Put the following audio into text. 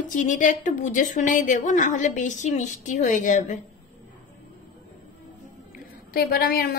চিনিটা একটু বুঝে শুনেই দেবো, না হলে বেশি মিষ্টি হয়ে যাবে। তো এবার আমি এর